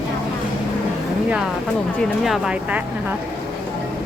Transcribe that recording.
น้ำยาขนมจีนน้ำยาใบแตะนะคะ